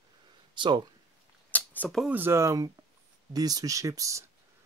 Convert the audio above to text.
So suppose these two ships.